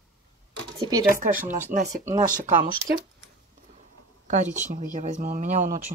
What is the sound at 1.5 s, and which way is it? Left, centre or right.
Speech, right.